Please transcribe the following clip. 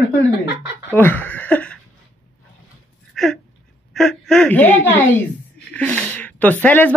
Hey guys. तो शैलेश।